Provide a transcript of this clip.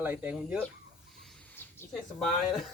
อะไรแต่งมันเยอะ ไม่ใช่สบายนะ